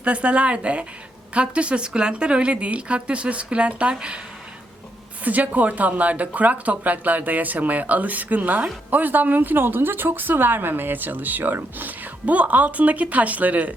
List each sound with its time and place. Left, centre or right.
0.0 s speech: centre
5.2 s a woman's voice: right